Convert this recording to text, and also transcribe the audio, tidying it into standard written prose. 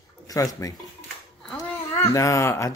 Trust me. No, I.